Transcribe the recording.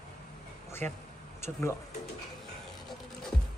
Khét chất lượng.